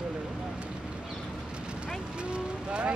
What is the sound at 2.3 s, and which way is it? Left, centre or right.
Speech, right.